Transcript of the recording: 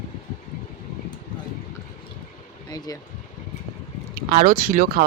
এই যে আরও ছিল খাওয়া।